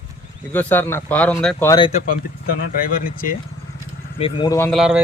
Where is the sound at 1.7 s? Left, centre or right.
Left.